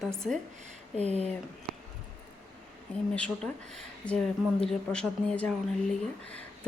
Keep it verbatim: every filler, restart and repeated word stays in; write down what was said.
আছে এই মেশোটা যে মন্দিরের প্রসাদ নিয়ে যাওয়ানোর লিগে। তো।